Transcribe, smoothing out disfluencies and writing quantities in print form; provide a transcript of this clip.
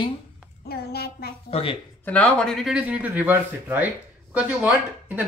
No, not working. Okay, so now what you need to do is you need to reverse it, right? Because you want in the